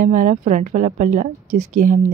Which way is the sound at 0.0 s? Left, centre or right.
Right.